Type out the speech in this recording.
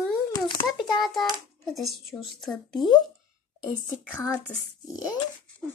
Görünüyorsa bir daha da istiyoruz tabii. Eski diye.